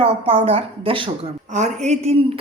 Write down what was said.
Powder 150 গ্রাম। আর এই তিন